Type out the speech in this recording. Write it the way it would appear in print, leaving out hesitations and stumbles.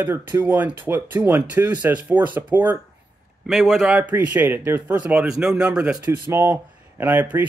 212 says for support. Mayweather, I appreciate it. First of all, there's no number that's too small, and I appreciate.